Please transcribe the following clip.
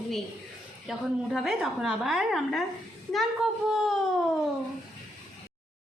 নেই, যখন মুড হবে তখন আবার আমরা গান করবো।